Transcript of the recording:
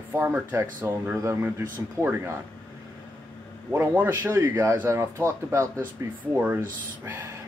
Farmertec cylinder that I'm going to do some porting on. What I want to show you guys, and I've talked about this before, is